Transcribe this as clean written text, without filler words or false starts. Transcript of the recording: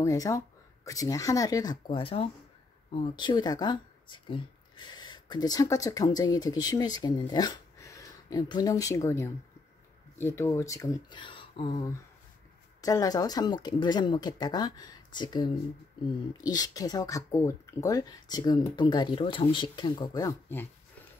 해서 그 중에 하나를 갖고 와서 키우다가 지금, 근데 창가 쪽 경쟁이 되게 심해지겠는데요. 분홍 싱고니움 얘도 지금 잘라서 물 삽목했다가 지금 이식해서 갖고 온 걸 지금 분갈이로 정식한 거고요. 예.